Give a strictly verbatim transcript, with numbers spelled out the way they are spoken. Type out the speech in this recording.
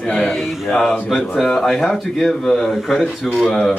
Yeah, yeah. Uh, but uh, I have to give uh, credit to uh,